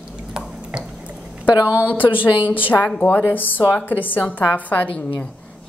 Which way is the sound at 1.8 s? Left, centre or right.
Left.